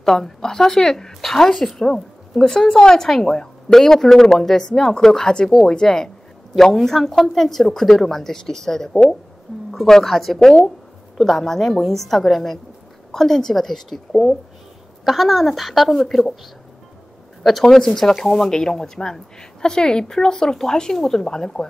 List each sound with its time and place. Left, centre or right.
0.0 s a woman's voice: centre
17.4 s speech: centre